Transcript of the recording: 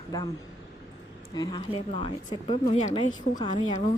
ดำ นะคะเรียบร้อย เสร็จปุ๊บหนูอยากได้ครูขาหนูอยากลง